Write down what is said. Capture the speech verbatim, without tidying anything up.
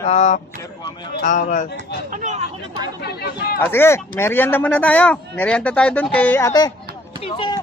Ah, ah, ah, sige, merienda muna tayo. Merienda tayo dun kay ate.